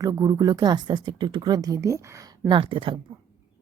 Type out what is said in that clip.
গুড়গুলোকে আস্তে আস্তে একটু একটু করে দিয়ে দিয়ে নাড়তে থাকবো।